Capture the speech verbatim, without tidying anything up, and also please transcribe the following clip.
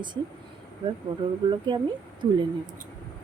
এবার পটলগুলোকে আমি তুলে নেব।